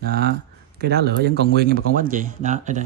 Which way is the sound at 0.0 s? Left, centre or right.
Right.